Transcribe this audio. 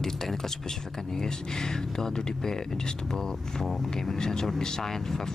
The technical specification is 200 dpi adjustable for gaming sensor design, 5.